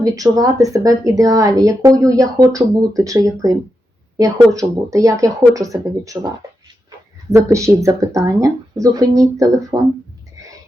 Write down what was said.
Відчувати себе в ідеалі, якою я хочу бути чи яким я хочу бути, як я хочу себе відчувати. Запишіть запитання, зупиніть телефон.